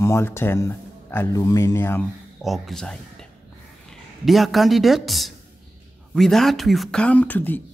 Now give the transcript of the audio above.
Molten aluminium oxide. Dear candidates, with that we've come to the